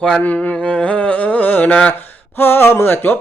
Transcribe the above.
ขวัญนะ พอเมื่อจบ